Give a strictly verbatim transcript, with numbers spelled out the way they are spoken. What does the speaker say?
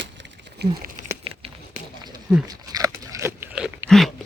อืม